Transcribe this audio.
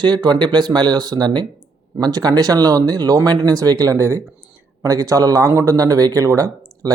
20+ mileage వస్తుందండి. మంచి కండిషన్లో ఉంది. లో మెయింటెనెన్స్ వెహికల్ అండి ఇది. మనకి చాలా లాంగ్ ఉంటుందండి వెహికల్ కూడా.